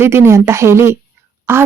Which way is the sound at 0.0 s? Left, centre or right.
Right.